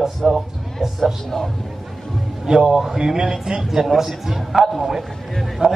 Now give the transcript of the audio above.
Yourself to be exceptional. Your humility, generosity, hard work, and